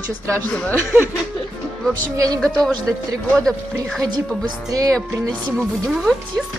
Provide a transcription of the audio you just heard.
Ничего страшного. В общем, я не готова ждать 3 года. Приходи побыстрее, приноси, мы будем его тискать.